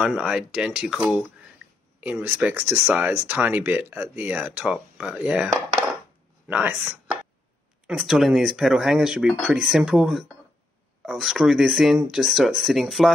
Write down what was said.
Identical in respects to size, tiny bit at the top, but yeah, nice. Installing these pedal hangers should be pretty simple. I'll screw this in just so it's sitting flush.